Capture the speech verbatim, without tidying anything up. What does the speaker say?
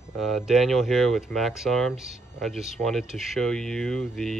Uh, Daniel here with Max Arms. I just wanted to show you the